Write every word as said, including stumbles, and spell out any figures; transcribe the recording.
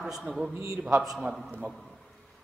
কৃষ্ণ গভীর ভাব সমাধিতে মগ্ন।